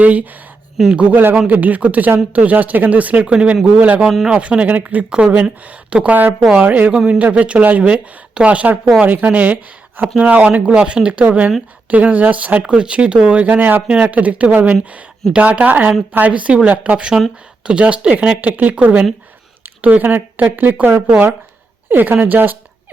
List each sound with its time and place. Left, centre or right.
0.0 s speech: right